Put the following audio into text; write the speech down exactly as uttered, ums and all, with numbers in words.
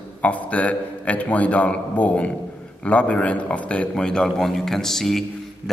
Of the ethmoidal bone, labyrinth of the ethmoidal bone. You can see.